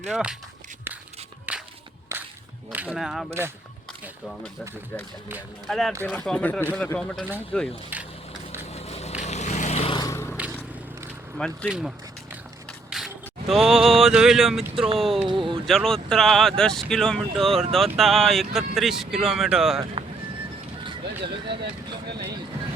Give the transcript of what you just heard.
લ્યો. અને આ બધા, અરે યાર, પેલા ટોમેટો નહીં જોયું મલ્ચિંગમાં. તો જોઈ લો મિત્રો, જલોત્રા 10 કિલોમીટર, દોતા 31 કિલોમીટર.